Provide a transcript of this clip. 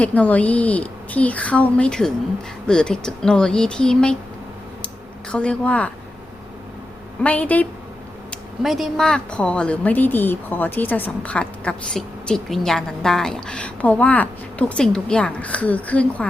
คโนโลยีที่เข้าไม่ถึง หรือเทคโนโลยีที่ไม่ เขาเรียกว่า ไม่ได้มากพอหรือไม่ได้ดีพอที่จะสัมผัสกับจิตวิญญาณนั้นได้อะเพราะว่าทุกสิ่งทุกอย่างอะคือคลื่นความ